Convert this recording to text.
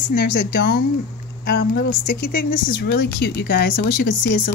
And there's a dome little sticky thing. This is really cute, you guys. I wish you could see. It's a